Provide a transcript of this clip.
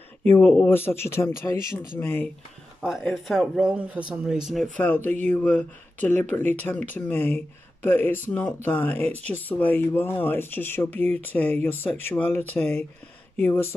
You were always such a temptation to me. It felt wrong for some reason. It felt that you were deliberately tempting me. But it's not that. It's just the way you are. It's just your beauty, your sexuality. You were